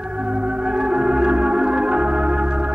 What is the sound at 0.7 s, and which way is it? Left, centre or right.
Organ, right.